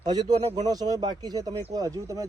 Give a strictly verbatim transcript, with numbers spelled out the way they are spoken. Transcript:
હજુ તો એનો ઘણો સમય બાકી છે. તમે એકવાર હજુ તમે.